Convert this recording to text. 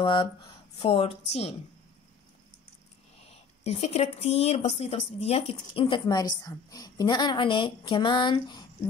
14. الفكرة كتير بسيطة، بس بدي إياك أنت تمارسها. بناء عليه كمان.